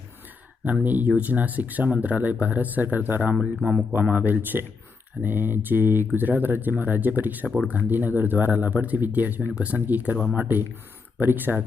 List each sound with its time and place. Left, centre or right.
0.6 s speech: right
3.3 s speech: centre
4.0 s speech: right